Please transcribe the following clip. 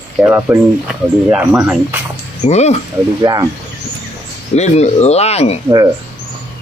แต่ว่าเพิ่นเอาเลขล่างมาให้ หือ เอาเลขล่าง เล่นล่าง เออ